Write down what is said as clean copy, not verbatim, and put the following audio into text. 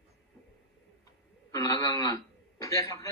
শোনা যার না।